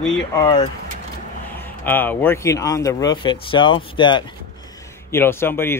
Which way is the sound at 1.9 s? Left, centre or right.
Centre.